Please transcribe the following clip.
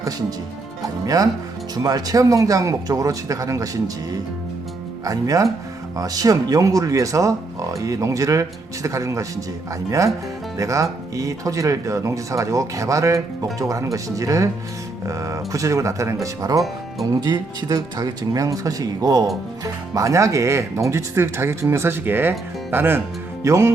것인지, 아니면 주말 체험농장 목적으로 취득하는 것인지, 아니면 시험 연구를 위해서 이 농지를 취득하는 것인지, 아니면 내가 이 토지를 농지 사가지고 개발을 목적으로 하는 것인지를 구체적으로 나타내는 것이 바로 농지 취득 자격증명 서식이고, 만약에 농지 취득 자격증명 서식에 나는